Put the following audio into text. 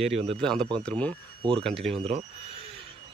ஏரி வந்துடுது. அந்த பக்கம் திரும்பவும் ஊர் கண்டினியூ வந்துடும்.